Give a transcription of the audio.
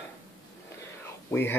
We